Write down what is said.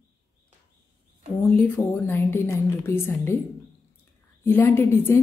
Only 499 rupees అండి. ఇలాంటి design.